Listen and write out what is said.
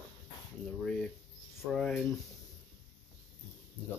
And the rear frame. You've got